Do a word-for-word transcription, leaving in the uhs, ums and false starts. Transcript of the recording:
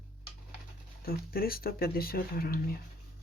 Так, триста п'ятдесят грамів.